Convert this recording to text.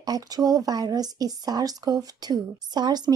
Actual virus is SARS-CoV-2. SARS.